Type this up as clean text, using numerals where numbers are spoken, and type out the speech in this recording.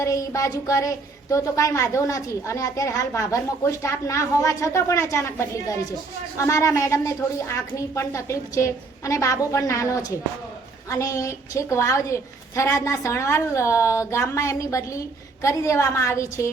એ બાજુ કરે તો કાંઈ વાંધો નથી. અને અત્યારે હાલ ભાભરમાં કોઈ સ્ટાફ ના હોવા છતાં પણ અચાનક બદલી કરી છે. અમારા મેડમને થોડી આંખની પણ તકલીફ છે અને બાબો પણ નાનો છે અને છેક વાવ થરાદના સણવાલ ગામમાં એમની બદલી કરી દેવામાં આવી છે.